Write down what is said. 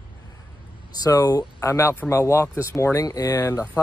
So I'm out for my walk this morning and I thought